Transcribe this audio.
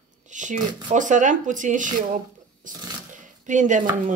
Și o sărăm puțin și o prindem în mână.